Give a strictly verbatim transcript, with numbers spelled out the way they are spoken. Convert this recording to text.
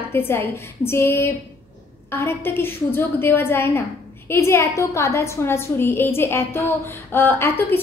রাখতে চাই যে আর একটা কি সুযোগ দেওয়া যায় না? এই যে এত কাদা ছোঁড়াছুড়ি, এই যে এত এত কিছু।